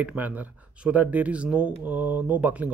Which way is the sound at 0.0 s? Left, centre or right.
Centre.